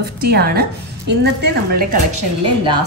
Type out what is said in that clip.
50 ആണ് ഇന്നത്തെ നമ്മളുടെ കളക്ഷനിലെ ലാസ്റ്റ്.